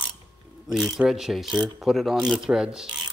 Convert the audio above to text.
the thread chaser, put it on the threads.